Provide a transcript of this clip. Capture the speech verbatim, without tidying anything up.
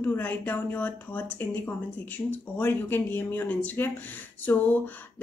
To write down your thoughts in the comment sections, or you can D M me on Instagram. So.